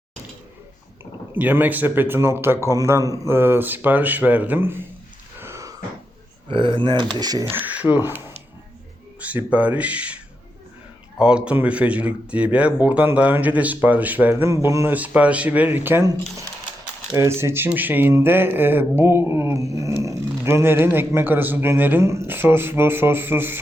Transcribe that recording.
Yemeksepeti.com'dan sipariş verdim. Nerede şey? Şu sipariş Altın Büfecilik diye bir yer. Buradan daha önce de sipariş verdim. Bunu siparişi verirken seçim şeyinde bu dönerin, ekmek arası dönerin soslu, sossuz.